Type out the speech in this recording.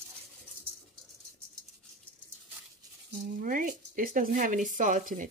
All right, this doesn't have any salt in it.